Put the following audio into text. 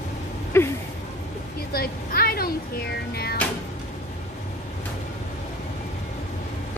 He's like, I don't care now.